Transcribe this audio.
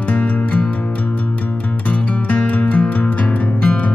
(no speech)